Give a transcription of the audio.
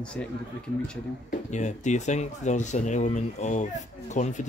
Second if we can reach a deal. Yeah. Do you think there's an element of confidence?